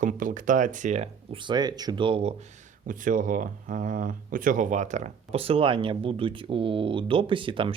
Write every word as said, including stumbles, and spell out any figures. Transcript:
Комплектація, усе чудово у цього, у цього ватера. Посилання будуть у дописі, там.